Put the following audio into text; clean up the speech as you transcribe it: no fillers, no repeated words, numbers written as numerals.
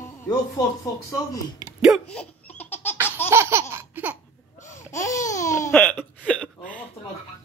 Yok, Ford Focus aldım. O avtomat.